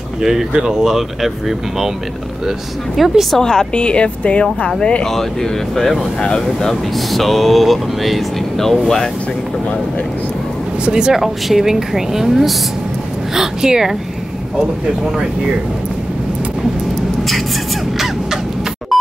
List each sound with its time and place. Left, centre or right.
0.2 s speech: centre
3.0 s speech: centre
3.3 s speech: centre
5.0 s speech: centre
10.8 s speech: centre
17.2 s vehicle: centre
17.9 s crow: centre